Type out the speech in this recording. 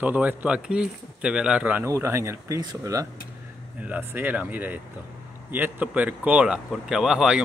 Todo esto aquí, usted ve las ranuras en el piso, ¿verdad? En la acera, mire esto. Y esto percola, porque abajo hay